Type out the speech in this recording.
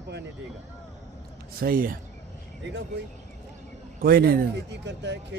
पानी देगा? सही है। देगा कोई? कोई नहीं देगा। खेती करता है।